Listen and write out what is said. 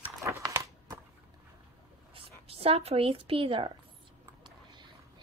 Surprise pizzas.